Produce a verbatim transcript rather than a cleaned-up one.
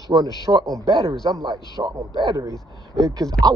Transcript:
Running short on batteries. I'm like, short on batteries? Because I